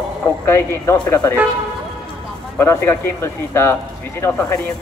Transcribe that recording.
国会議員の姿です。私が勤務していたユジノサハリン。